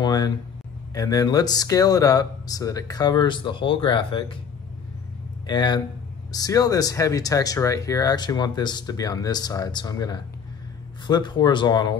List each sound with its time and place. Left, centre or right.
0.0 s a sound: centre
0.9 s speech: centre
5.5 s speech: centre